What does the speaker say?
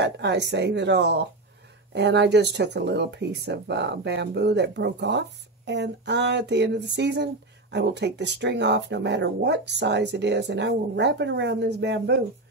I save it all. And I just took a little piece of bamboo that broke off. And at the end of the season, I will take the string off no matter what size it is, and I will wrap it around this bamboo.